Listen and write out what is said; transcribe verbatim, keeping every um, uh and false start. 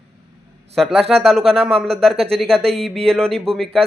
સતલાસણા તાલુકાના મામલતદાર કચેરી ખાતે ઈ બીએલઓની ભૂમિકા.